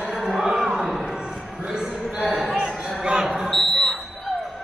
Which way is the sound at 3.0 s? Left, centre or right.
Centre.